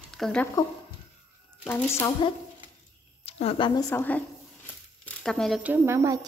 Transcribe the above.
Cần ráp khúc 36 hết. Rồi 36 hết. Cặp này được trước bán 3.